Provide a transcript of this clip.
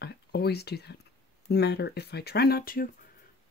I always do that. No matter if I try not to.